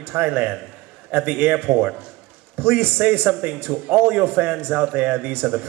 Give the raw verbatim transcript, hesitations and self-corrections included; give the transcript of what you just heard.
Thailand at the airport. Please say something to all your fans out there. These are the